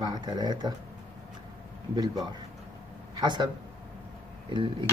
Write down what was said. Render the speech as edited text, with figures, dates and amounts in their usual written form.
3 بالبار حسب.